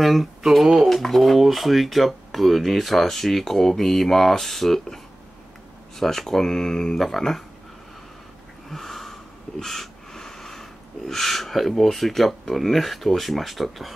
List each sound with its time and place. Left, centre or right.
0.0 s speech: centre
0.8 s speech: centre
5.9 s speech: centre
7.0 s speech: centre
8.6 s sniff: centre
9.6 s a sound: centre
10.4 s speech: centre